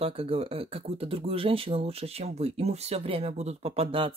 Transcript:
какую-то другую женщину лучше, чем вы. Ему все время будут попадаться.